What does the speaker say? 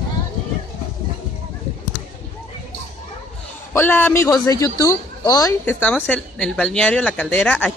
Hola amigos de YouTube, hoy estamos en el balneario La Caldera.